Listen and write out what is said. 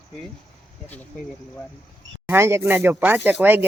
એટલું પીવી એટલું વાર. હાંજકના જો 5 વાગે.